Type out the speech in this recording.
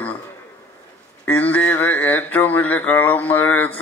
ഇന്ത്യയിലെ ഏറ്റവും വലിയ കള്ളന്മാരെ.